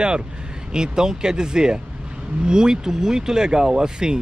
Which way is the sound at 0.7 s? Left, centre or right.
Centre.